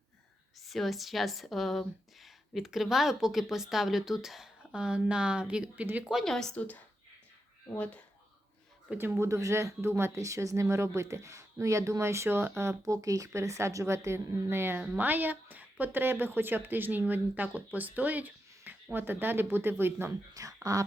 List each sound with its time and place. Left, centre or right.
0.6 s a woman's voice: centre
5.8 s a woman's voice: right
6.2 s a woman's voice: centre
9.0 s speech: right
10.2 s speech: right
12.8 s a woman's voice: right
20.3 s speech: right